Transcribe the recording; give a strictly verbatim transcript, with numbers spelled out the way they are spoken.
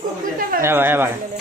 हे बघा, हे बघा.